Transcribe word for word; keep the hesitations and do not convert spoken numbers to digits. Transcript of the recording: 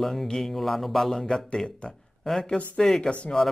Balanguinho lá no Balanga Teta. É que eu sei que a senhora